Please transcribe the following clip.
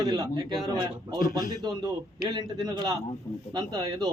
ಯಾಕೆಂದ್ರೆ ಅವರು ಬಂದಿದ್ದು ಒಂದು 7-8 ದಿನಗಳ ನಂತರ ಇದು.